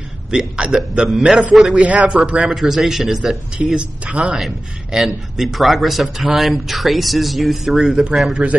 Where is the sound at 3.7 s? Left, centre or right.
Centre.